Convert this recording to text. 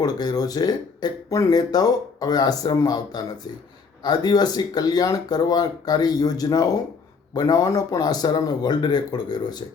કર્યો છે. એક પણ નેતાઓ હવે આશ્રમમાં આવતા નથી. આદિવાસી કલ્યાણ કરવાકારી યોજનાઓ બનાવવાનો પણ આસારામે વર્લ્ડ રેકોર્ડ કર્યો છે.